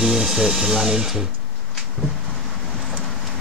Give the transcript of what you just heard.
Insert to run into.